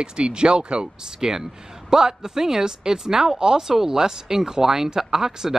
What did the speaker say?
60 Gelcoat skin. But the thing is, it's now also less inclined to oxidize.